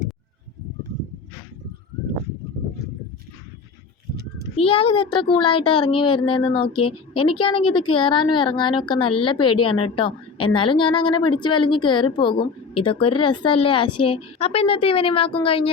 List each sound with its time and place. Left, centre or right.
4.5 s a woman's voice: left